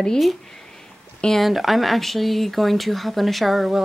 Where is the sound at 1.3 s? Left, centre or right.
Centre.